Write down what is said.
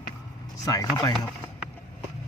ใส่เข้าไปครับ